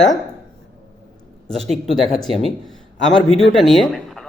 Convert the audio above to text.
Just একটু দেখাচ্ছি আমি আমার ভিডিওটা নিয়ে।